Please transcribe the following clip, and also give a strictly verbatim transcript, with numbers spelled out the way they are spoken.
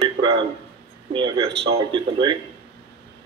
Para minha versão aqui também.